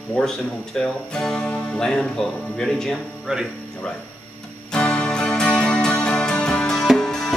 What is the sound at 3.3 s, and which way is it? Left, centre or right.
Speech, centre.